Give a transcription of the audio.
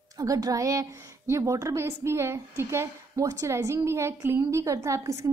अगर ड्राई है, ये वाटर बेस भी है, ठीक है, मॉइस्चराइजिंग भी है, क्लीन भी करता है आपकी स्किन।